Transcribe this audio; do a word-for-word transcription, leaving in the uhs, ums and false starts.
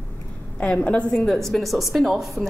Um, another thing that's been a sort of spin-off from the